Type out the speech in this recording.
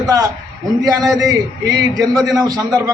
ఉంది అనేది ఈ జన్మదినం సందర్భంగా.